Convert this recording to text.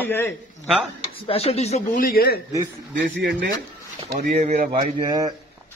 गए। हाँ, special dish तो भूल ही गए। देसी अंडे। और ये मेरा भाई जो है।